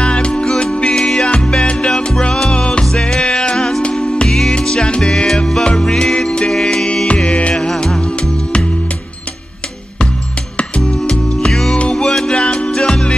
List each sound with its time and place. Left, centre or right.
0.0 s music: left
5.1 s music: centre
7.2 s music: left
7.5 s music: centre
10.9 s music: centre